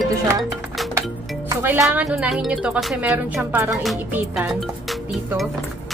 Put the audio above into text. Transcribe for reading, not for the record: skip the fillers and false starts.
Ito siya. So, kailangan unahin nyo to kasi meron siyang parang iipitan dito.